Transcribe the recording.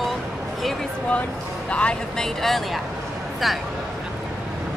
Here is one that I have made earlier. So.